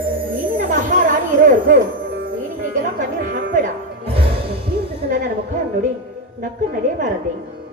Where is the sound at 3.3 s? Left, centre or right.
Right.